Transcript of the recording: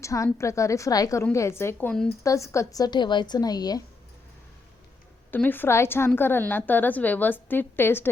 छान प्रकारे फ्राय करून घ्यायचं आहे, कोणतंच कच्चं ठेवायचं नाही आहे. तुम्ही फ्राय छान कराल ना तरच व्यवस्थित टेस्ट.